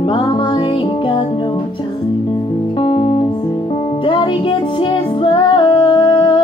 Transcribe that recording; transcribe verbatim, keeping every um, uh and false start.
Mama ain't got no time. Daddy gets his love.